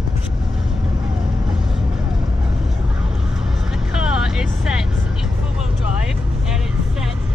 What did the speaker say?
The car is set in four-wheel drive and it's set